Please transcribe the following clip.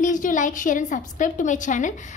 Please do like, share and subscribe to my channel.